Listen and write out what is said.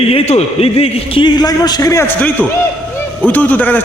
এই তো, এই কি লাগলো সেখানে আছে তো, এই তো, ওই তো, ওই তো দেখা যাচ্ছে।